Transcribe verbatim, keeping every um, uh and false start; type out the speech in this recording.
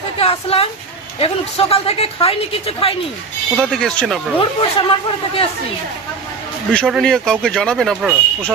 থেকে আসলাম, এখন সকাল থেকে খাইনি, কিছু খাইনি। কোথা থেকে এসেছেন আপনারা? ভোরপুর সামারপুর থেকে এসেছি। বিষয়টা নিয়ে কাউকে জানাবেন আপনারা? প্রশাসন?